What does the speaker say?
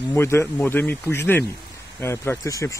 młodymi późnymi. Praktycznie przy